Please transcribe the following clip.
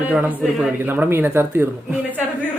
വേണം ഒരു പരിപാടിക്ക്. നമ്മുടെ മീനച്ചാർ തീർന്നു. മീനച്ചാർ.